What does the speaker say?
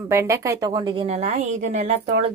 ಬೆಂಡೆಕಾಯಿ ತೊಗೊಂಡಿದ್ದೀನಲ್ಲ, ಇದನ್ನೆಲ್ಲ ತೊಳೆದು.